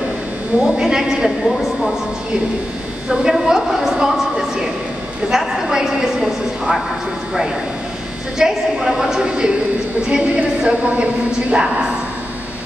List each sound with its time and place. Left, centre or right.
0.6 s a woman's voice: centre
3.1 s a sound: centre
8.4 s a woman's voice: centre